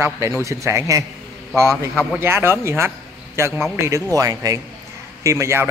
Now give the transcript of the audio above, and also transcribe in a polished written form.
Sóc để nuôi sinh sản ha. Bò thì không có giá đốm gì hết, chân móng đi đứng hoàn thiện. Khi mà giao.